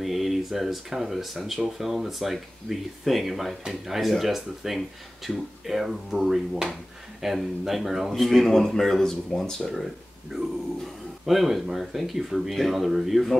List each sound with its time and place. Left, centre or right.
0.0 s speech: centre
11.2 s speech: centre